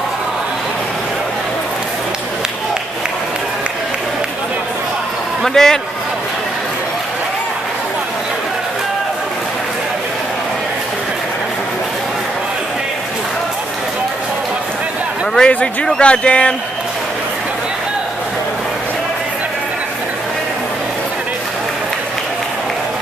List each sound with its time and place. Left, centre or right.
5.4 s a man's voice: centre
15.3 s a man's voice: centre